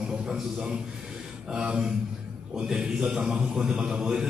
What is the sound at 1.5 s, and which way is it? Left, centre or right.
A man's voice, centre.